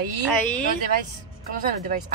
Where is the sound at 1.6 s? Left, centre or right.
Right.